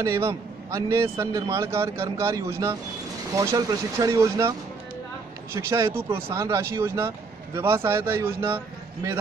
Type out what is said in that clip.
एवं अन्य सन्निर्माणकार कर्मकार योजना, कौशल प्रशिक्षण योजना, शिक्षा हेतु प्रोत्साहन राशि योजना, विवाह सहायता योजना, मेधा।